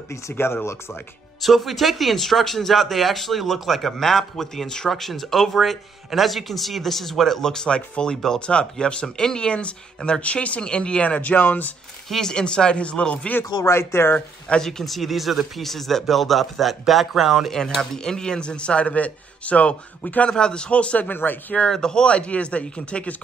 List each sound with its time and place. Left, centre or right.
0.3 s speech: left
1.4 s a man's voice: centre
10.2 s speech: left
10.6 s speech: left
12.1 s a man's voice: centre
13.4 s speech: left
14.6 s speech: centre
17.5 s a man's voice: centre; by 20.2 s left
20.2 s a man's voice: left
21.1 s speech: left
21.6 s a man's voice: centre
22.1 s speech: left